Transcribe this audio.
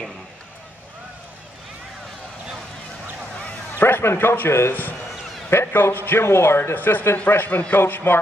Freshman coaches, head coach Jim Ward, assistant freshman coach Mark.